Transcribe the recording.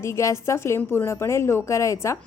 गॅसचा फ्लेम पूर्णपणे लो करायचा.